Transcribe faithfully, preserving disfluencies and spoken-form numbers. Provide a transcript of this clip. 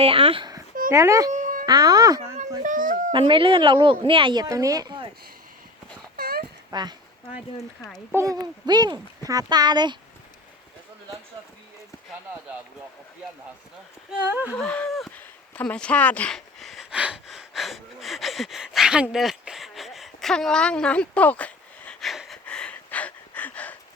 อะแล้วเลยเอา มันไม่ลื่นหรอกลูก เนี่ยเหยียบตรงนี้ ไป มาเดินขาย ปุ้งวิ่ง หาตาเลย Das ist so eine Landschaft wie in Kanada, wo du auch Bären hast, ne? ธรรมชาติ ทางเดิน ข้างล่างน้ำตก